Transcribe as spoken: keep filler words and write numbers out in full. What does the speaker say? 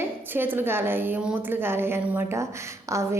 చేతులు కాలాయి, మూతులు కాలాయి అనమాట. అవి.